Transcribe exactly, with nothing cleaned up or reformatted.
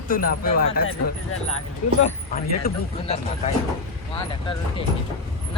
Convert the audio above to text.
तू ना पे वाटत आणि हे तर बुक खतरनाक आहे.